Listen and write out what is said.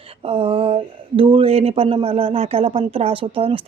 धूळ येणे पण मला नाकाला पण त्रास होतो. नुसतं.